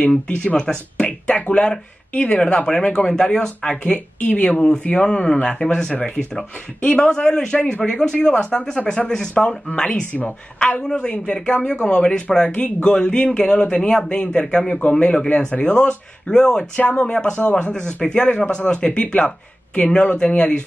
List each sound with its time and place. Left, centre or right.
0.6 s speech: centre
1.0 s speech: left
14.4 s speech: centre
14.8 s speech: left